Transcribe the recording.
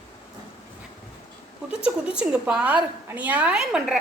குதிச்சு குதிச்சு இங்க பாரு, அநியாயம் பண்ற.